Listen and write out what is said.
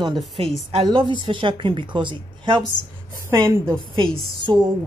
On the face. I love this facial cream because it helps firm the face so.